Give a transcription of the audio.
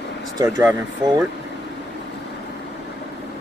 Start driving forward.